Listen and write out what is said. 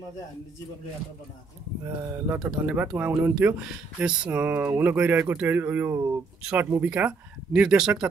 चाहिँ हामीले जीवनको यात्रा बनाएको थियौँ। ल त धन्यवाद। उहाँ हुनुहुन्थ्यो यस हुन गइरहेको यो सर्ट मुभीका निर्देशक।